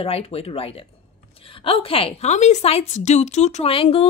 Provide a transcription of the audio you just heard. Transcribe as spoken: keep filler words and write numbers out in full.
The right way to write it. Okay, how many sides do two triangles?